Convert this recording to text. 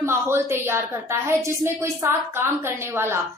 माहौल तैयार करता है जिसमें कोई साथ काम करने वाला।